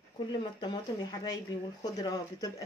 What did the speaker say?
كل ما الطماطم يا حبايبي والخضره بتبقى.